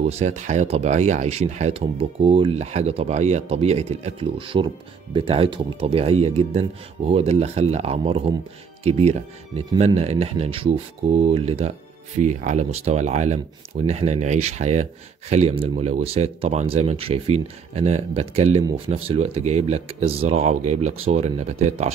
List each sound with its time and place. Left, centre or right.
0.0 s speech: right